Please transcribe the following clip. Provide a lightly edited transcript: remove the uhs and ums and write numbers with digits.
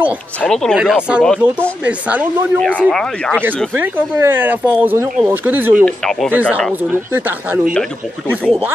Salon de l'oignon. Il y a le salon de l'auto, mais le salon de l'oignon aussi. Et qu'est-ce qu'on fait quand on est à la foire aux oignons ? On mange que des oignons. Et après, on fait caca. Des arômes aux oignons, des tartes à l'oignon, du fromage